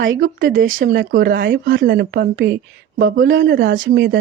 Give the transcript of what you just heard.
ఐగుప్తు దేశమునకు రాయబారులను పంపి బబులోను రాజు మీద